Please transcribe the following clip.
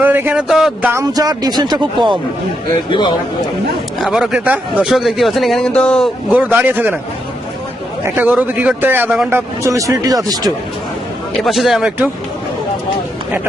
এখানে তো দাম চাওয়ার ডিফারেন্সটা খুব কম। আবারও ক্রেতা দর্শক দেখতে পাচ্ছেন, এখানে কিন্তু গরু দাঁড়িয়ে থাকে না। একটা গরু বিক্রি করতে আধা ঘন্টা 40 মিনিটই যথেষ্ট। এ পাশে যাই আমরা একটু। একটা।